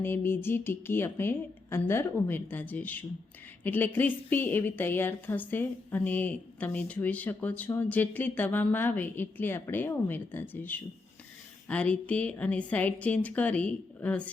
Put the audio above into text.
અને બીજી ટીકી આપણે અંદર ઉમેરતા જઈશું, એટલે ક્રિસ્પી એવી તૈયાર થશે. અને તમે જોઈ શકો છો, જેટલી તવામાં આવે એટલી આપણે ઉમેરતા જઈશું આ રીતે અને સાઈડ ચેન્જ કરી.